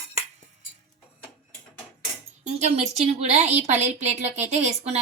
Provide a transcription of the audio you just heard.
ఇంకా మిర్చిని కూడా ఈ పల్లీల ప్లేట్లోకి అయితే వేసుకున్నాను.